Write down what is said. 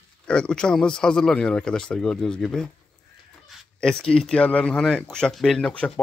Evet, uçağımız hazırlanıyor arkadaşlar, gördüğünüz gibi. Eski ihtiyarların hani kuşak beline kuşak.